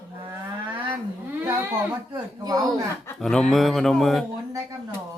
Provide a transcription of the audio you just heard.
นั่นเจ้าของวันเกิดก็เว้าน่ะ พนมมือ พนมมือ โอนได้กับหนอ